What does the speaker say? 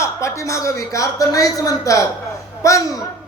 पाठीमाग विकार तर नाहीच म्हणतात, पण.